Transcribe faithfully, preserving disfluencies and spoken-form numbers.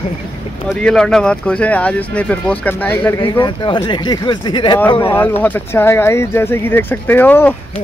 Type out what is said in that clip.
और ये लौंडा बहुत खुश है, आज इसने प्रपोज करना है एक लड़की को। तो ऑलरेडी खुश ही रहता हूँ। और माहौल बहुत अच्छा है गाइस, जैसे कि देख सकते हो।